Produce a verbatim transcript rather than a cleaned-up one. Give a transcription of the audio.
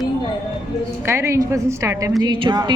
काय रेंजपासून स्टार्ट आहे? म्हणजे ही छोटी?